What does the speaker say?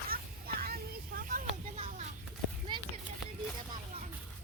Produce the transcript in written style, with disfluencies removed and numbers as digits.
আমি সকাল হতে পারলাম, মানুষের কাছে দিতে পারলাম।